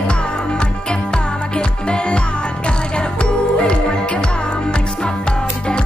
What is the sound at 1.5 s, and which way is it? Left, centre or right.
Music, left.